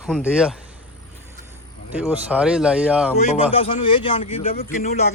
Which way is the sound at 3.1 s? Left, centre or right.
Centre.